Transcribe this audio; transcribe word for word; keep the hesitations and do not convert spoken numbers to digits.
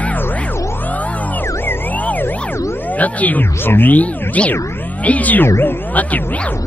ラッキー。